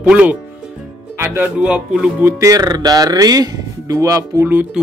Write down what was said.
Ada 20 butir dari 27.